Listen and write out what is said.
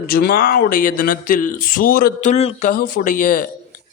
ஜுமாவுடைய தினத்தில் சூரத்துல் கஹ்ஃபுடைய.